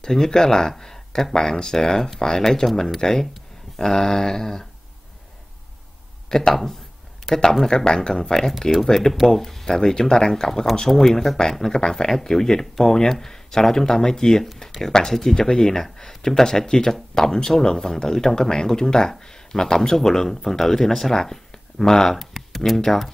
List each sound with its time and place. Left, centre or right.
0.0 s speech: centre
6.2 s speech: centre